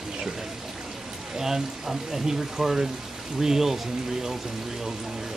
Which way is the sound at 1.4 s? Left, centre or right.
Centre.